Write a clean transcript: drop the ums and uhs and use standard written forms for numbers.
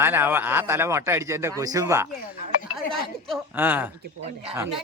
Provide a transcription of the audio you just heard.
ആ തല മൊട്ട അടിച്ച എന്റെ കുശുമ്പാ. ആ.